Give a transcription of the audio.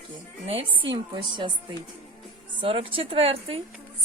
Не всім пощастить. 44-й.